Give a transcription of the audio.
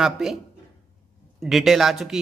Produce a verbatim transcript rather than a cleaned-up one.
यहाँ पे डिटेल आ चुकी।